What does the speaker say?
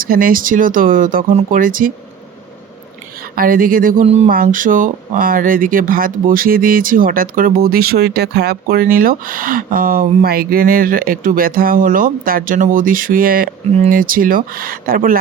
মাঝখানে এসেছিলো, তো তখন করেছি। আর এদিকে দেখুন মাংস আর এদিকে ভাত বসিয়ে দিয়েছি। হঠাৎ করে বৌদির শরীরটা খারাপ করে নিল, মাইগ্রেনের একটু ব্যথা হলো, তার জন্য বৌদি শুয়ে ছিল। তারপর।